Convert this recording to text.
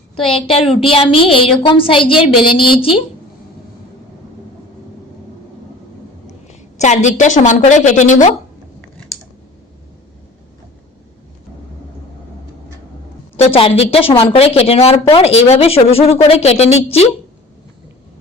তো একটা রুটি আমি এইরকম সাইজের বেলে নিয়েছি। চারদিকটা সমান করে কেটে নিব। তো চারদিকটা সমান করে কেটে নেওয়ার পর এইভাবে সরু সরু করে কেটে নিচ্ছি।